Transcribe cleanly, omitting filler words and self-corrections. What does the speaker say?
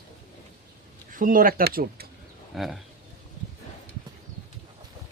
সুন্দর একটা চোট। হ্যাঁ।